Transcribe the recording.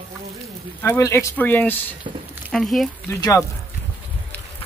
I will experience And here? The job.